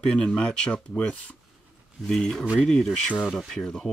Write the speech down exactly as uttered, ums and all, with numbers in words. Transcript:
In and match up with the radiator shroud up here, the whole.